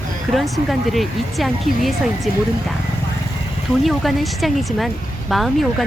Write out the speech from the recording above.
그런 순간들을 잊지 않기 위해서인지 모른다. 돈이 오가는 시장이지만 마음이 오가는